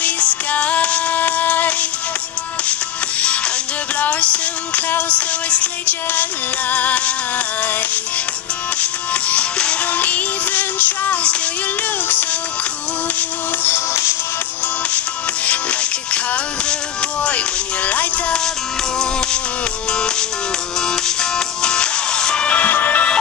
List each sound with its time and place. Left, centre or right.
0.0 s music: left
4.0 s music: left
9.1 s music: left
9.9 s music: left
13.7 s music: left
15.4 s music: left
17.2 s music: left
19.9 s music: centre; by 23.0 s left